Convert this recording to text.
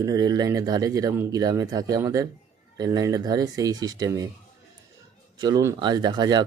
Rail লাইনের ধারে, যেরকম গ্রামে থাকে আমাদের রেল লাইনের ধারে, সেই সিস্টেমে। চলুন আজ দেখা যাক।